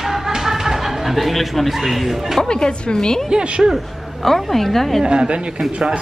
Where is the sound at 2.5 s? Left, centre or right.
Left.